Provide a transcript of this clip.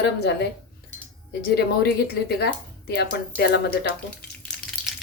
गरम झाले. हे जिरे मोहरी घेतली होती का, ती आपण तेलामध्ये टाकू.